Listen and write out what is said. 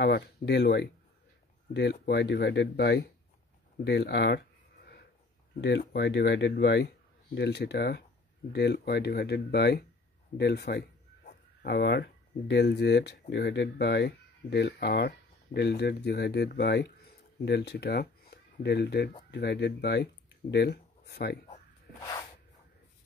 আবার del y divided by del r, del y divided by del theta, del y divided by del phi। আবার del z divided by del r, del z divided by del theta, del z divided by del phi।